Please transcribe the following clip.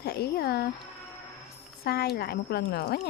Thể xay lại một lần nữa nha.